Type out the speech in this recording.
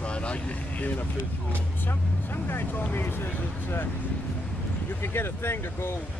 Right, I just being a visual. Some guy told me, he says it's you can get a thing to go.